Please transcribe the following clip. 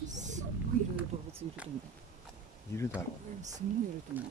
すごいいろいろ動物いると思う。いるだろうね。すごいいると思う。